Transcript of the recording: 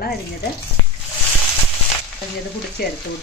അരിഞ്ഞത് കൂടി ചേർത്ത്.